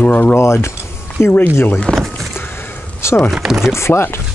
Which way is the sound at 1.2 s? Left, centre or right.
Left.